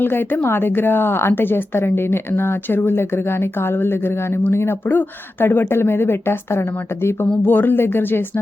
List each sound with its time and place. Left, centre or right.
0.0 s speech: left